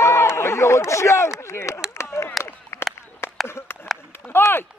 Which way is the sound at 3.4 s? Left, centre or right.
Left.